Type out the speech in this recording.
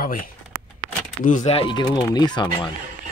Probably lose that, you get a little Nissan one.